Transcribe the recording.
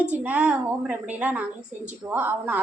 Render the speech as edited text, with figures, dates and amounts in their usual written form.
சின்ன ஹோம் ரெமடிலாம் நாங்களே செஞ்சுக்குவோம். அவனை.